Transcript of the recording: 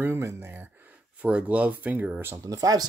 Room in there for a glove finger or something. The 5